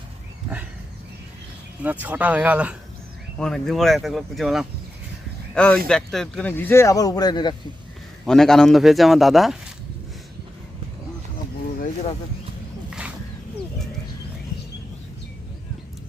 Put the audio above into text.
না, 6টা হয়ে গেল। অনেকদিন পরে এতগুলো কুচে পেলাম। ওই ব্যাগটা একটুখানি ভিজে আবার উপরে এনে রাখছি। অনেক আনন্দ পেয়েছে আমার দাদা। বড় সাইজের আছে।